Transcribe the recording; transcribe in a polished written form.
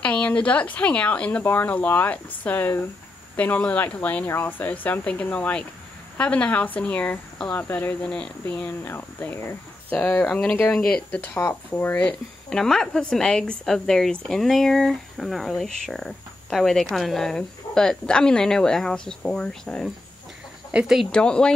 And the ducks hang out in the barn a lot, so they normally like to lay in here also. So I'm thinking they'll like having the house in here a lot better than it being out there. So I'm gonna go and get the top for it. And I might put some eggs of theirs in there. I'm not really sure. That way they kind of know. But, I mean, they know what the house is for, so. If they don't lay